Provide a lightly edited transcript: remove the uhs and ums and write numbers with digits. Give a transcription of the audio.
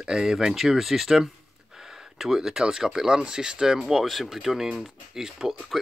A Venturi system to work the telescopic land system. What we've simply done is put a quick